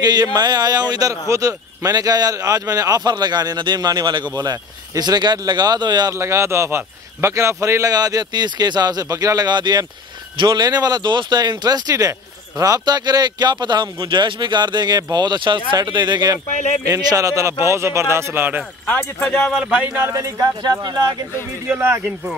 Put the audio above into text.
कि ये मैं आया हूँ इधर खुद, मैंने कहा यार आज मैंने ऑफर लगाने, नदीम नानी वाले को बोला है, इसने कहा लगा दो यार, लगा दो ऑफर। बकरा फ्री लगा दिया, 30 के हिसाब से बकरा लगा दिया। जो लेने वाला दोस्त है, इंटरेस्टेड है, राब्ता करे, क्या पता हम गुंजाइश भी कर देंगे, बहुत अच्छा सेट दे देंगे इंशाअल्लाह ताला। बहुत ज़बरदस्त लाट है। अज सजावल भाई नाल बेली गपशप ला गिन तो वीडियो ला गिन तो।